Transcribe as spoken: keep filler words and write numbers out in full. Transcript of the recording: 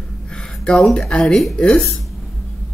Count array is.